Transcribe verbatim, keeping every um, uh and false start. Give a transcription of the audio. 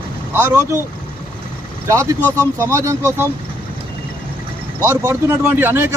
ఆ రోజు జాతి కోసం, సమాజం కోసం వారు పడుతున్నటువంటి అనేక.